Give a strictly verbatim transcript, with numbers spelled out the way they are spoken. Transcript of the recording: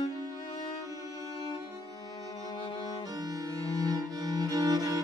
(no speech)